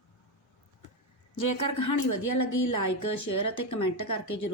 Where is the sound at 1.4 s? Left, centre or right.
Left.